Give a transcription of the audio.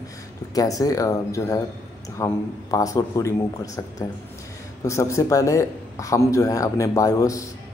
तो कैसे जो है हम पासवर्ड को रिमूव कर सकते हैं। तो सबसे पहले हम जो है अपने बायोस।